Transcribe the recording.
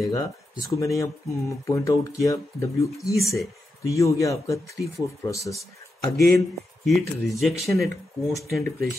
जिसको मैंने यहाँ पॉइंट आउट किया WE से, तो ये हो गया आपका 3-4 process. Again heat rejection at constant pressure.